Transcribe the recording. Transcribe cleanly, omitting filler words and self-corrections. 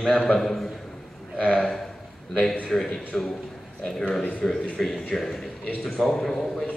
Remember them late 32 and early 33 in Germany. Is the voter always